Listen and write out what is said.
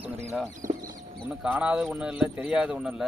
புரியுங்களா? ஒன்றும் காணாத ஒன்றும் இல்லை, தெரியாத ஒன்றும் இல்லை.